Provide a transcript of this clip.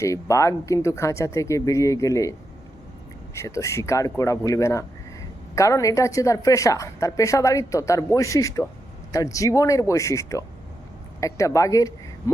সেই বাঘ কিন্তু খাঁচা থেকে বেরিয়ে গেলে সে তো শিকার করা ভুলবে না, কারণ এটা হচ্ছে তার পেশা, তার পেশাদারিত্ব, তার বৈশিষ্ট্য, তার জীবনের বৈশিষ্ট্য। একটা বাঘের।